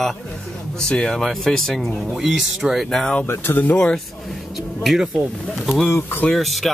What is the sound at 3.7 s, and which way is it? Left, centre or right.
Speech, centre.